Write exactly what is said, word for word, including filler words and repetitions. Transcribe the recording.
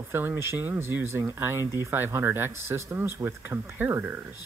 Filling machines using I N D five hundred X systems with comparators.